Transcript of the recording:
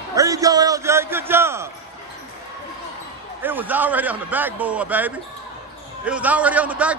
There you go, LJ. Good job. It was already on the backboard, baby. It was already on the back.